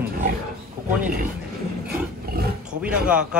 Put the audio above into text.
ここにですね、扉が開か